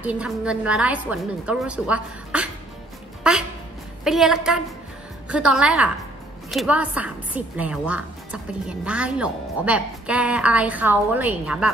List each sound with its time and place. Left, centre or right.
0.0 s a woman's voice: centre